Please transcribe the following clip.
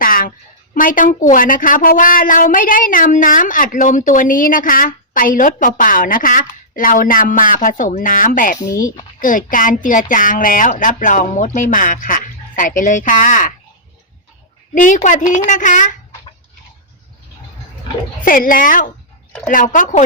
ต่างๆ ไม่ต้องกลัวนะคะ เพราะว่าเราไม่ได้นำน้ำอัดลมตัวนี้นะคะ ไปลดเปล่าๆนะคะ เรานำมาผสมน้ำแบบนี้ เกิดการเจือจางแล้วรับรองมดไม่มาค่ะ ใส่ไปเลยค่ะ ดีกว่าทิ้งนะคะ เสร็จแล้ว เราก็คน